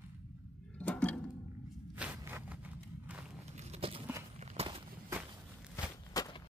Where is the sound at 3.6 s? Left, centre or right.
Right.